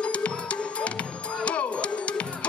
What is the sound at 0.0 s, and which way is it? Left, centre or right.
Music, left.